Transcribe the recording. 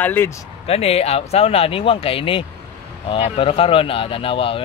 College. Kani sa una niwang kay ni. Oh, pero karon tanawa.